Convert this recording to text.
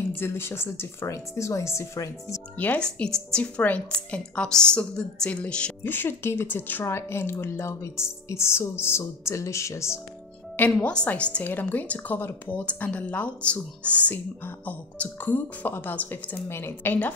Deliciously different. This one is different. Yes, it's different and absolutely delicious. You should give it a try and you'll love it. It's so, so delicious. And once I stirred, I'm going to cover the pot and allow to simmer or to cook for about 15 minutes. And